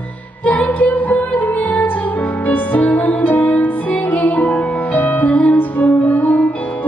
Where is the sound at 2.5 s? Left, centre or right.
Left.